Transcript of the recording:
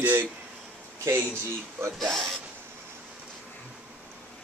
Dick, KG, or die.